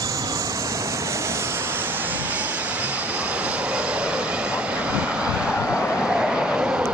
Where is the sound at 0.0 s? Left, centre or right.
Right.